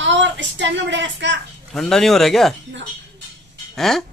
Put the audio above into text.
और स्टैंड बढ़ेगा इसका। ठंडा नहीं हो रहा क्या? ना। हैं?